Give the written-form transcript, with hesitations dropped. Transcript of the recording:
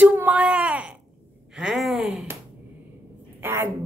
হ্যাঁ, এক।